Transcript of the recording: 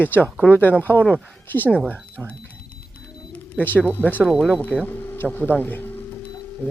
있죠? 그럴 때는 파워를 키시는 거예요. 자, 이렇게 max로 올려볼게요. 자, 9단계.